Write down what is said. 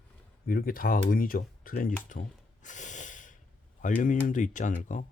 이렇게 다 은이죠. 트랜지스터. 알루미늄도 있지 않을까?